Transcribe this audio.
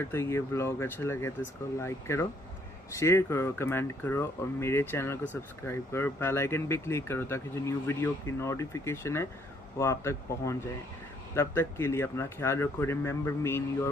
तो ये व्लॉग अच्छा लगे तो इसको लाइक करो, शेयर करो, कमेंट करो और मेरे चैनल को सब्सक्राइब करो, बेल आइकन भी क्लिक करो ताकि जो न्यू वीडियो की नोटिफिकेशन है वो आप तक पहुंच जाए। तब तक के लिए अपना ख्याल रखो। Remember me in your।